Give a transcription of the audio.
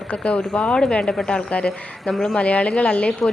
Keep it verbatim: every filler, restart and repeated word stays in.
അവർക്കൊക്കെ ഒരുപാട് വേണ്ടപ്പെട്ട ആൾക്കാർ, നമ്മൾ മലയാളികളല്ലേ പോലും.